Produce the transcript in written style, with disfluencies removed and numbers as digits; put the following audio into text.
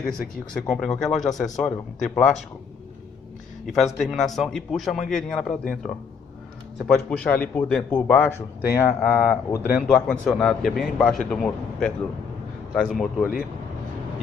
Esse aqui que você compra em qualquer loja de acessório, um T plástico, e faz a terminação e puxa a mangueirinha lá pra dentro, ó. Você pode puxar ali por dentro, por baixo, tem o dreno do ar-condicionado, que é bem embaixo do perto trás do motor ali.